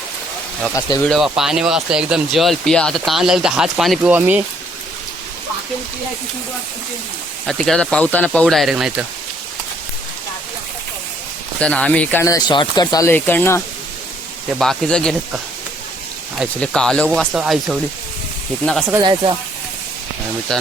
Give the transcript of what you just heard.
बघ कसलं व्हिडिओ बघ, पाणी बघ असलं एकदम जल पिया. आता ताण लागली तर हाच पाणी पिऊ आम्ही. आता तिकडे आता पावताना पाहू डायरेक्ट, नाही तर. तर आम्ही इकडनं शॉर्टकट चालू इकडनं, ते बाकीचं गेले का आयसोले कालो बघ असलं आयसवली. इथनं कसं काय जायचं मित्रांनो?